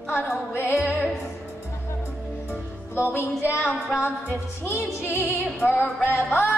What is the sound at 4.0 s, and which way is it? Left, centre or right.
Music, left.